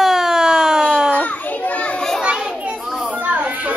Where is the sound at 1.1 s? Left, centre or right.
Left.